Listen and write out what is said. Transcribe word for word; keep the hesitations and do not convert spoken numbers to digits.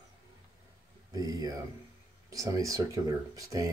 The um, semicircular stain.